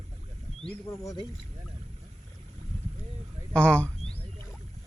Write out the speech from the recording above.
నీళ్ళు కూడా పోతాయి. ఆహా.